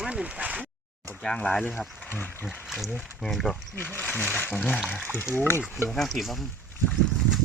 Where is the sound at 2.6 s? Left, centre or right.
Centre.